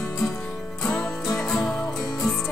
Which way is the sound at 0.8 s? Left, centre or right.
Centre.